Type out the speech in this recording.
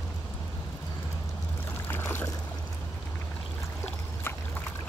(no speech)